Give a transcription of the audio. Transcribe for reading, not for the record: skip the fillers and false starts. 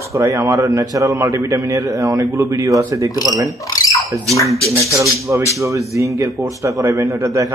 করাই। আমার ন্যাচারাল মাল্টিভিটামিনের অনেকগুলো ভিডিও আছে, দেখতে পারবেন। জিঙ্ক ন্যাচারাল ভাবে কিভাবে জিঙ্কের কোর্সটা করাইবেন ওটা দেখা।